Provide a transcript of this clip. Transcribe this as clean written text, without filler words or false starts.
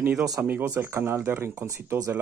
Bienvenidos amigos del canal de Rinconcitos del